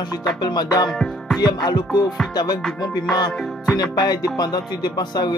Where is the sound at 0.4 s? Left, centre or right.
Left.